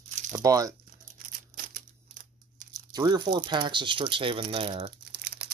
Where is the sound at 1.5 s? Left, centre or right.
Right.